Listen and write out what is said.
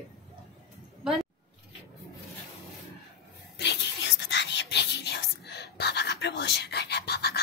Breaking news बतानी है, breaking news. पापा का प्रमोशन करना है, पापा का।